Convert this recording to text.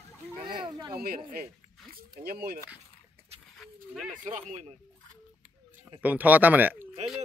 អមានអេញ៉ាំមួយមើលញ៉ាំស្រស់មួយមើល ពងថតតាមម្នាក់។